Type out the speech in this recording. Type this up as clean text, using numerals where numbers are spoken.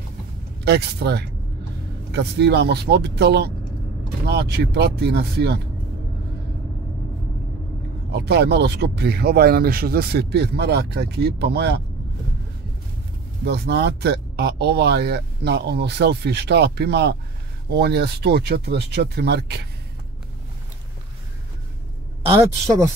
Ekstra je. Kad snimamo s mobitelom, znači prati nas i on. Ali taj je malo skuplji. Ovaj nam je 65 maraka, ekipa moja. Da znate, a ovaj je na ono selfie štap ima, on je 144 marke. A eto šta da.